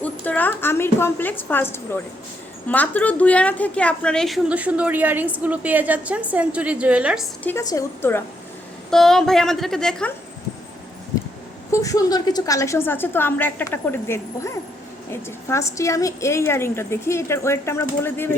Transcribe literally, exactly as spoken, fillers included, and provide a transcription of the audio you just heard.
উত্তরা আমির complex first ফ্লোরে। মাত্র দুই আনা থেকে আপনারা এই সুন্দর সুন্দর ইয়াররিংসগুলো পেয়ে যাচ্ছেন সেঞ্চুরি জুয়েলার্স, ঠিক আছে, উত্তরা। তো ভাই, আমাদেরকে দেখান, খুব সুন্দর কিছু কালেকশনস আছে, তো আমরা একটা একটা করে দেখবো। হ্যাঁ, এই যে ফার্স্টই আমি এই ইয়াররিংটা দেখি, এটার ওয়েটটা আমরা বলে দিই।